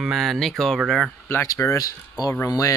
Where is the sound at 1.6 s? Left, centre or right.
Left.